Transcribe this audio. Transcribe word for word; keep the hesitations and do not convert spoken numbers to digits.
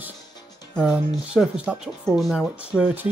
Um, Surface Laptop four now at thirty.